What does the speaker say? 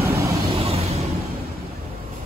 (no speech)